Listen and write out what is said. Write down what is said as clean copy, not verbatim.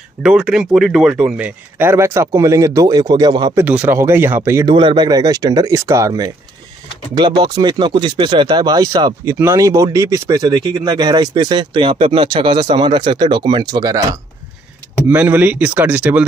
Door trim पूरी dual tone में। Airbags आपको मिलेंगे दो, एक हो गया वहाँ पे, दूसरा हो गया यहाँ पे। ये डुअल एयरबैग रहेगा स्टैंडर्ड इस कार में। ग्लव बॉक्स में इतना कुछ स्पेस रहता है भाई साहब, इतना नहीं, बहुत डीप स्पेस है। देखिए कितना गहरा स्पेस है, तो यहाँ पे अपना अच्छा खासा सामान रख सकते हैं, डॉक्यूमेंट्स वगैरह। मैनुअली इसका एडजस्टेबल।